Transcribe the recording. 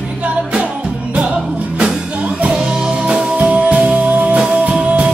You gotta get on up. You gotta hold.